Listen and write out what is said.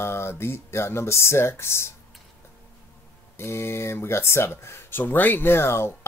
The number 6, and we got 7. So right now,